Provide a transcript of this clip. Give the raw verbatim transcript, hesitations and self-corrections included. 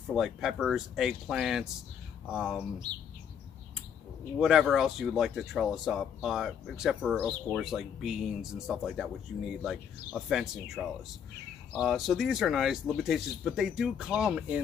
For like peppers, eggplants, um, whatever else you would like to trellis up, uh, except for, of course, like beans and stuff like that, which you need like a fencing trellis. Uh, so these are nice limitations, but they do come in.